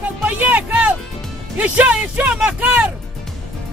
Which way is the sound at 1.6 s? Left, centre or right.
Right.